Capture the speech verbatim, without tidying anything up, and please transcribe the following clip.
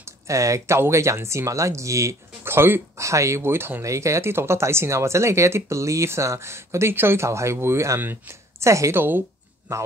誒舊嘅人事物啦，而佢係會同你嘅一啲道德底線啊，或者你嘅一啲 beliefs 啊，嗰啲追求係會嗯，即係起到矛。